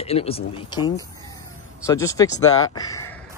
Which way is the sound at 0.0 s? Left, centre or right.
Left.